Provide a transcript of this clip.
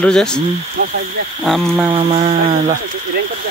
Roses. आमामामा ल।